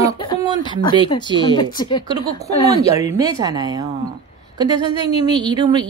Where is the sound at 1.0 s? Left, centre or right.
Centre.